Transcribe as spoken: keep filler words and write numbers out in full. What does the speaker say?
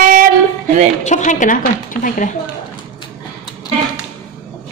ឈប់ហាញ់កណាកូនឈប់ហាញ់កណា។